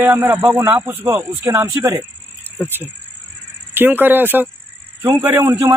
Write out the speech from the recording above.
या मेरे अब्बा को ना पूछ को उसके नाम से करे। अच्छा, क्यों करे ऐसा? क्यों करे? उनकी।